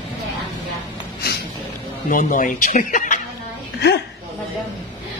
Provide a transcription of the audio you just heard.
Nonoy. Madam.